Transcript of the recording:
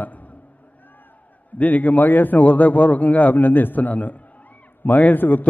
దీనికి మహేష్ను హృదయపూర్వకంగా అభినందిస్తున్నాను. మహేష్కు.